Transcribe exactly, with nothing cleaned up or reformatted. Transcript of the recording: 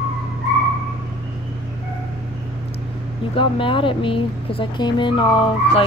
You got mad at me 'cause I came in all like